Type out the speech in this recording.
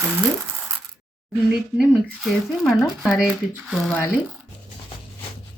రెండింటిని మిక్స్ చేసి మనం మరేపించుకోవాలి.